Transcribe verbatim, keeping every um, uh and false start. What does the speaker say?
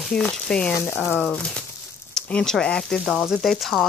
Huge fan of interactive dolls. If they talk.